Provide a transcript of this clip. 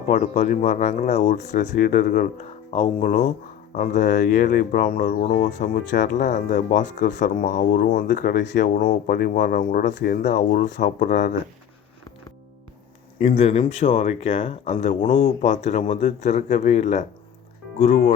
சாப்பாடு பரிமாறுறாங்கள ஒரு சில சீடர்கள், அவங்களும் அந்த ஏழை பிராமணர் உணவை சமைச்சார்ல அந்த பாஸ்கர் சர்மா, அவரும் வந்து கடைசியாக உணவை பரிமாறுறவங்களோட சேர்ந்து அவரும் சாப்பிட்றாரு. இந்த நிமிஷம் வரைக்கும் அந்த உணவு பாத்திரம் வந்து திறக்கவே இல்லை. குருவோட.